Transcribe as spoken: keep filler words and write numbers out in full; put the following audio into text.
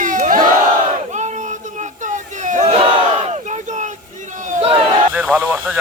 ভারত মাতা কি জয়, জয় শ্রীরাম। ভালোবাসা।